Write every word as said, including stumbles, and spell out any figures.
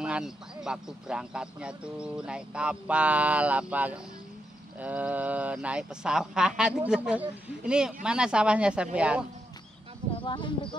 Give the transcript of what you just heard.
Waktu berangkatnya tuh naik kapal apa eh, naik pesawat gitu. Ini mana sawahnya sampean? Sawahnya mriku.